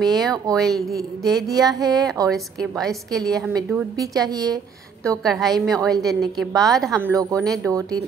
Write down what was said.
में ऑयल दे दिया है और इसके बाद इसके लिए हमें दूध भी चाहिए। तो कढ़ाई में ऑयल देने के बाद हम लोगों ने 2-3।